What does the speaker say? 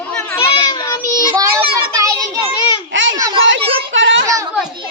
এই সবাই চুপ করো।